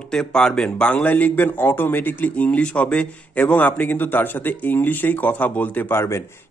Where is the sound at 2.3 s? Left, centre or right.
Left.